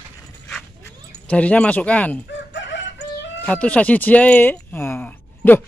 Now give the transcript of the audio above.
Jarinya masukkan. Satu siji ae. Nah. Duh.